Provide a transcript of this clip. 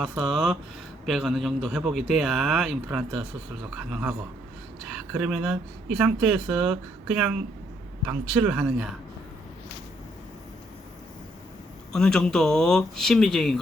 와서 뼈가 어느 정도 회복이 돼야 임플란트 수술도 가능하고, 자, 그러면은 이 상태에서 그냥 방치를 하느냐, 어느 정도 심미적인.